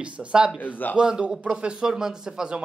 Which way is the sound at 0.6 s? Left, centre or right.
Left.